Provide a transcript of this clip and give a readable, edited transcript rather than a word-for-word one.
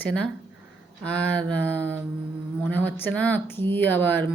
না আর মনে হচ্ছে না কি আবার।